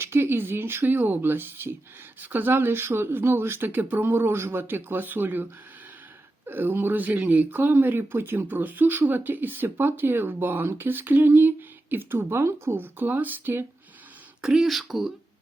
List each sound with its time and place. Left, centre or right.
0.0 s speech: right
14.4 s speech: centre